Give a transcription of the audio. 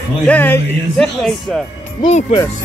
Nee, wegwezen. Move.